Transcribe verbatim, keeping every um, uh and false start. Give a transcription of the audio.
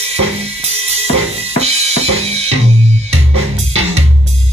(no speech)